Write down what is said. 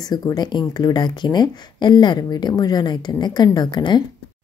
കൂടെ ഇൻക്ലൂഡ് ആക്കിന്. എല്ലാവരും വീഡിയോ മുഴുവനായിട്ട് തന്നെ കണ്ടോക്കണേ.